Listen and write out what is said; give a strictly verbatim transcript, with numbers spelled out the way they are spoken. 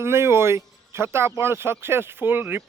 નહીં હોય છતાં પણ સક્સેસફુલ.